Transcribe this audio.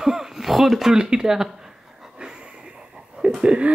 Prutter du lige der?